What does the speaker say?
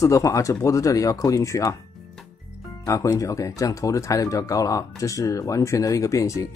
的话啊，这脖子这里要扣进去啊，扣进去，OK，这样头就抬得比较高了啊，这是完全的一个变形。